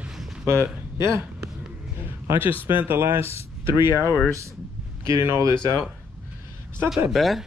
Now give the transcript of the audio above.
But yeah, I just spent the last 3 hours getting all this out. It's not that bad.